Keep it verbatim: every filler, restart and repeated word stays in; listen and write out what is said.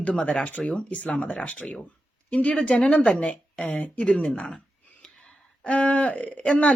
ഹിന്ദുമത രാഷ്ട്രീയവും ഇസ്ലാം മത രാഷ്ട്രീയവും. ഇന്ത്യയുടെ ജനനം തന്നെ ഇതിൽ നിന്നാണ്. എന്നാൽ.